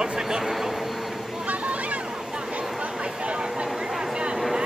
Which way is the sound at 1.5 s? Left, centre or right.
Right.